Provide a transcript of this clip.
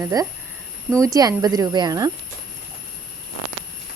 150 രൂപയാണ്.